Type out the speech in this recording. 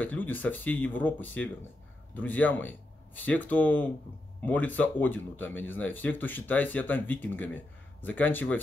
Люди со всей Европы северной. Друзья мои, все, кто молится Одину, там, я не знаю, все, кто считает себя там викингами, заканчивая.